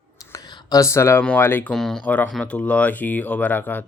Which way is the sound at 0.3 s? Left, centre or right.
Left.